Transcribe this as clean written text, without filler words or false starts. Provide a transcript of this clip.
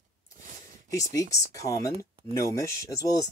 He speaks Common, Gnomish, as well as